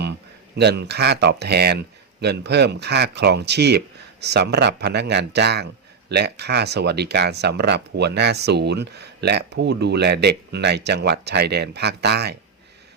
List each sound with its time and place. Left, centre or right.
0.5 s speech: right